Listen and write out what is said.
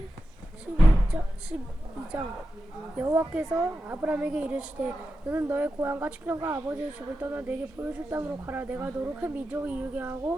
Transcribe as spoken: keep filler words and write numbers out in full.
십일 장 십이 장 여호와께서 아브람에게 이르시되 너는 너의 고향과 친척과 아버지의 집을 떠나 내게 보여줄 땅으로 가라. 내가 너로 큰 민족을 이루게 하고.